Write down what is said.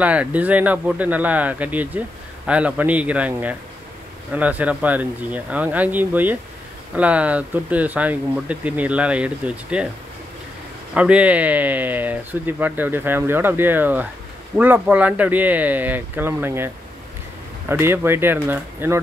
நல்லா டிசைனாக போட்டு நல்லா கட்டி வச்சு அதில் பண்ணி வைக்கிறாங்க. நல்லா சிறப்பாக இருந்துச்சுங்க. அங்கேயும் போய் நல்லா தொட்டு சாமி கும்பிட்டு திருநீர்லாம் எடுத்து வச்சுட்டு அப்படியே சுற்றி பார்த்து அப்படியே ஃபேமிலியோடு அப்படியே உள்ளே போகலான்ட்டு அப்படியே கிளம்புனேங்க. அப்படியே போயிட்டே இருந்தேன். என்னோட.